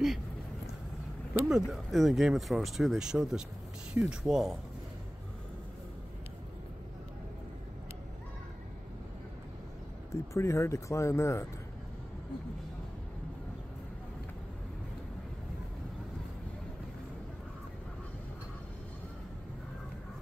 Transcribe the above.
Remember in the Game of Thrones too, they showed this huge wall. Be pretty hard to climb that.